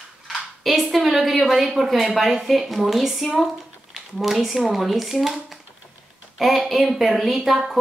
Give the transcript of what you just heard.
Este me lo he querido pedir porque me parece monísimo, monísimo, monísimo. Es en perlitas.